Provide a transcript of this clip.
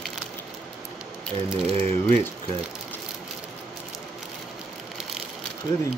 And the Ritz cracker. Pretty.